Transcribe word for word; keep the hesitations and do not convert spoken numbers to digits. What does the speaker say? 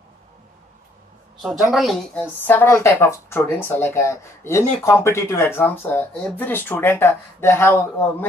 So generally, uh, several type of students, uh, like uh, any competitive exams, uh, every student uh, they have uh,